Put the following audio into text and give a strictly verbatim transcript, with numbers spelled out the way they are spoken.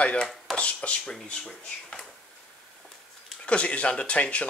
Made a, a, a springy switch. Because it is under tension,